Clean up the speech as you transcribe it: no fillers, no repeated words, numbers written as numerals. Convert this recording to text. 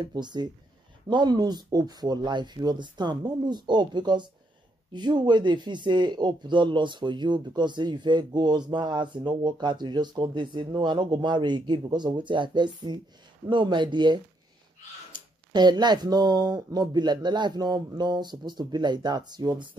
People say, no lose hope for life, you understand? No lose hope, because you wey dey feel say hope don lost for you because say you first go husband house, e no work out, you just come dey say, "No, I no go marry again because of wetin I first see." No, my dear. Life no be like, life no supposed to be like that. You understand?